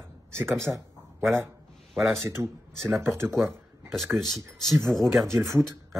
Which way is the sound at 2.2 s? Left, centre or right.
Right.